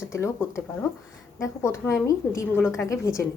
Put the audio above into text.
তেলেও করতে পারো। দেখো, প্রথমে আমি ডিমগুলোকে আগে ভেজে নিই।